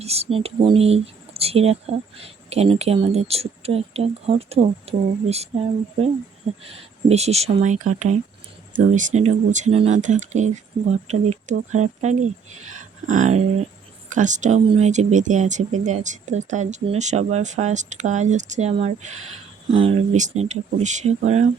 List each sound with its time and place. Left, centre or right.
0.0 s speech: right
6.7 s speech: right